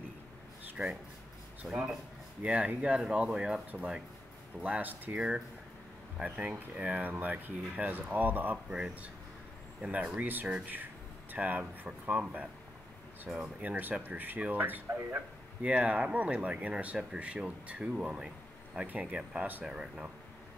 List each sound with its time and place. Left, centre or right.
0.8 s speech: centre
2.4 s speech: right
5.1 s speech: centre; by 8.5 s right
8.6 s speech: centre
10.2 s speech: right
15.6 s speech: right
18.9 s speech: right
19.6 s speech: centre